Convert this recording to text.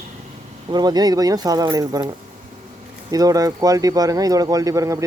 அப்புறம் பார்த்தீங்கன்னா இது பார்த்தீங்கன்னா சாதா வளையல் பாருங்கள். இதோட குவாலிட்டி பாருங்கள், இதோட குவாலிட்டி பாருங்கள் எப்படி.